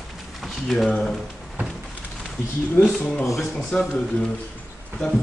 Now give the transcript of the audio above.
Et qui, eux, sont responsables.